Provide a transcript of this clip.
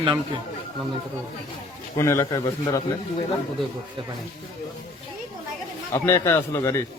নাম কি? নন্দন চক্রবর্তী। কোন এলাকায় বাসিন্দা আপনি? উদয়পুর, তেপানি। আপনি একাই আসলো গাড়ি?